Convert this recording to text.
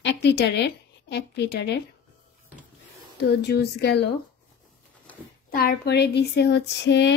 1 লিটারের, 1 লিটারের। তো জুস গেল। তারপরে দিছে হচ্ছে।